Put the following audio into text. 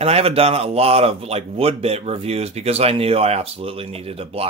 And I haven't done a lot of like wood bit reviews because I knew I absolutely needed a block.